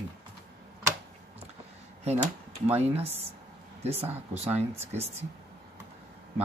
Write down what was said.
هنا minus 9 cosine 60.